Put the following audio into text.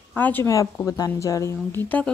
आज मैं आपको बताने जा रही हूँ गीता का।